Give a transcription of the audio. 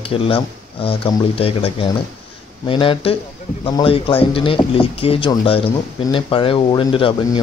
ബാക്കിയെല്ലാം കംപ്ലീറ്റ് ആയി കിടക്കുകയാണ്. മെയിനായിട്ട് നമ്മളെ ഈ ക്ലയൻറ്റിന് ലീക്കേജ് ഉണ്ടായിരുന്നു. പിന്നെ പഴയ ഓടിന്റെ ഒരു അഭംഗി.